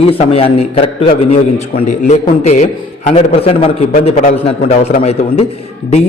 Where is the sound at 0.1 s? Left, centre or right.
Left.